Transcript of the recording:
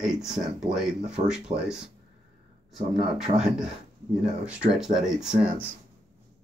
8-cent blade in the first place. So I'm not trying to, you know, stretch that 8 cents.